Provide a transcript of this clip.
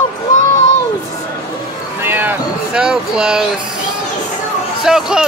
Close! Yeah, so close. So close.